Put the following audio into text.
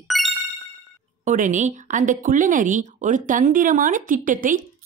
உடனே அந்த குள்ளநரி ஒரு தந்திரமான திட்டத்தை